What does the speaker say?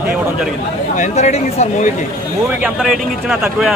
ఇవ్వడం జరిగింది. ఎంత రేటింగ్ ఇస్తారు మూవీకి? మూవీకి ఎంత రేటింగ్ ఇచ్చినా తక్కువే.